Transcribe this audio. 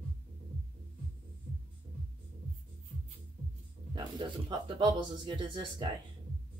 That one doesn't pop the bubbles as good as this guy.